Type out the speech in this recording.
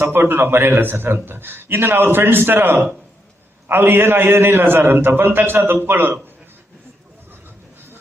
Support ನಾವು ಮರೆಯಲ್ಲ sir ಅಂತ. ಇನ್ನು ನಾವು ಅವ್ರ ಫ್ರೆಂಡ್ಸ್ ಥರ ಅವ್ರು ಏನಿಲ್ಲ ಸರ್ ಅಂತ ಬಂದ ತಕ್ಷಣ ತಪ್ಕೊಳ್ಳೋರು.